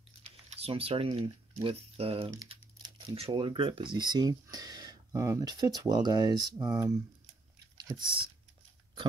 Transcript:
So I'm starting with the controller grip, as you see. It fits well, guys. It's